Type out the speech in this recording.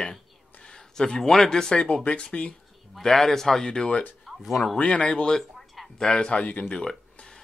So if you want to disable Bixby, that is how you do it. If you want to re-enable it, that is how you can do it.